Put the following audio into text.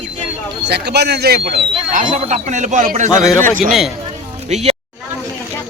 చెక్క భజన చేయి ఇప్పుడు. కాసేపు టప్పని వెళ్ళిపోవాలి ఇప్పుడే. 1000 రూపాయలు గిన్నె. 1000.